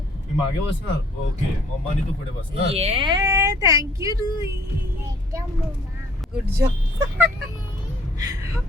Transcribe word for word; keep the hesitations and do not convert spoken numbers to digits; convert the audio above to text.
मी मागे बसणार. ओके, मम्मानी तू पुढे बसणार. ये, thank you Rui, good job.